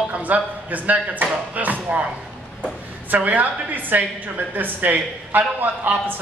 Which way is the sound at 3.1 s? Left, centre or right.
Right.